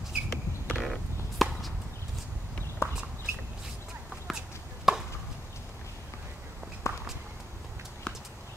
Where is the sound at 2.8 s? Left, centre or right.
Left.